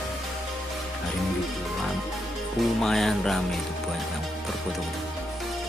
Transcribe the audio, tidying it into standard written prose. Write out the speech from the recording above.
Hari Minggu lumayan ramai itu, banyak yang berfoto-foto.